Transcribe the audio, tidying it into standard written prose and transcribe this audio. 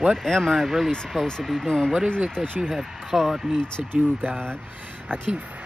What am I really supposed to be doing? What is it that you have called me to do, God? I keep